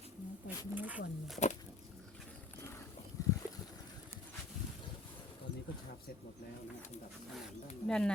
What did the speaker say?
ปล่อยทิ้งไว้ก่อน ตอนนี้ก็ฉาบเสร็จหมดแล้วนะสำหรับผนังด้าน ด้านใน